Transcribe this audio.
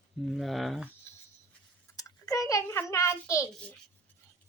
เหรอ ก็ยังทำงานเก่ง